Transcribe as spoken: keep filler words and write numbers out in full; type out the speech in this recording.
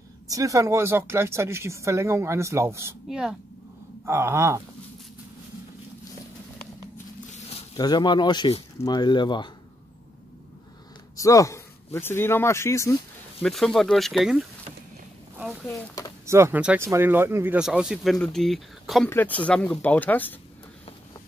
Zielfernrohr ist auch gleichzeitig die Verlängerung eines Laufs. Ja. Aha. Das ist ja mal ein Oschi, mein Lever. So, willst du die nochmal schießen? Mit Fünfer-Durchgängen? Okay. So, dann zeigst du mal den Leuten, wie das aussieht, wenn du die komplett zusammengebaut hast.